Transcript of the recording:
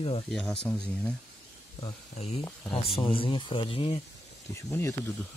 Ó. E a raçãozinha, né? Ó, aí, raçãozinha, fradinha. Queixo bonito, Dudu.